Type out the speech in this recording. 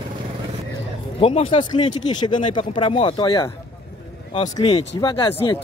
Vou mostrar os clientes aqui chegando aí para comprar moto, olha. Ó os clientes, devagarzinho aqui.